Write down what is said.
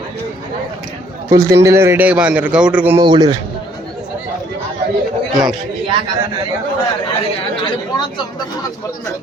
Full ತಿಂಡಿಲ್ಲ ರೆಡಿಯಾಗಿ ಬಂದ್ರಿ ಗೌಡ್ರು ಗುಮ್ಮಗುಳಿರಿ ನೋಡ್ರಿ.